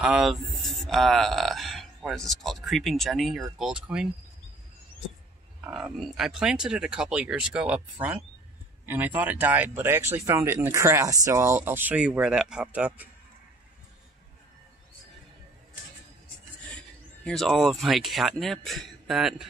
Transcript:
Of, what is this called? Creeping Jenny or Goldcoin. I planted it a couple years ago up front, and I thought it died, but I actually found it in the grass, so I'll show you where that popped up. Here's all of my catnip that